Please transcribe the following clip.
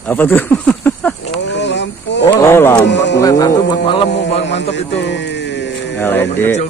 Apa tuh? Oh, lampu. Oh, lampu. LED itu buat malam, mau bang, mantap itu. LED. Kecil.